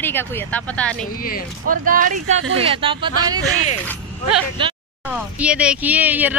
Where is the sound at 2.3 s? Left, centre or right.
Right.